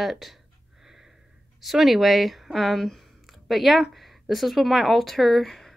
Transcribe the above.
So anyway, but yeah, this is what my altar